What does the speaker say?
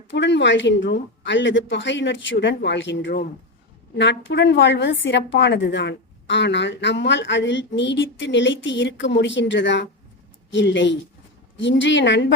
நட்புடன் வாழ்கின்றோம் அல்லது பகையுணர்ச்சியுடன் வாழ்கின்றோம். நட்புடன் வாழ்வது சிறப்பானதுதான். ஆனால் நம்மால் அதில் நீடித்து நிலைத்து இருக்க முடிகின்றதா? இல்லை. இன்றைய நண்ப.